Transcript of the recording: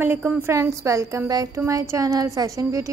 Alaikum friends, welcome back to my channel Fashion Beauty.